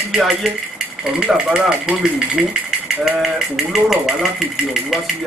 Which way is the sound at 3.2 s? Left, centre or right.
Centre.